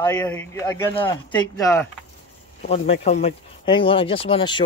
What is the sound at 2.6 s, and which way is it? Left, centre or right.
Speech, left.